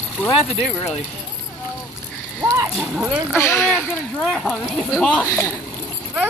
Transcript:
What do I have to do, really? What? There's no way I'm gonna drown. This is impossible.